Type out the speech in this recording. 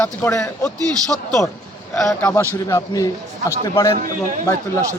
যাতে করে অতি সত্বর কাবা শরীফে আপনি আসতে পারেন এবং বাইতুল্লাহ শরীফ।